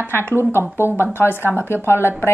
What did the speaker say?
ថាខ្លួនកំពុងបន្ថយសកម្មភាពផលិតប្រេង។